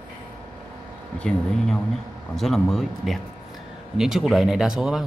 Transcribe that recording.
Ở trên ở dưới như nhau nhé, còn rất là mới, đẹp. Những chiếc cục đẩy này đa số các bác.